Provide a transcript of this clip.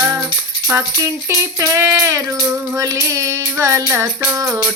పక్కింటి పేరు ఒలీవల తోట.